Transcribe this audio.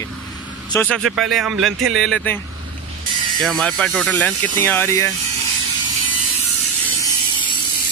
सो सबसे पहले हम लेंथें ले लेते हैं कि हमारे पास टोटल लेंथ कितनी आ रही है।